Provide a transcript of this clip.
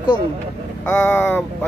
Kung.